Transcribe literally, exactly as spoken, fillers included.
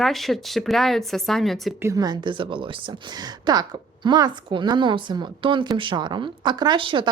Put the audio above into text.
Краще чіпляються самі ці пігменти за волосся. Так, маску наносимо тонким шаром, а краще.